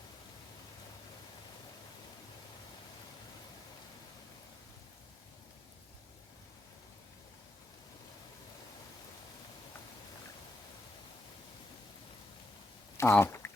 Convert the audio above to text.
อ้าว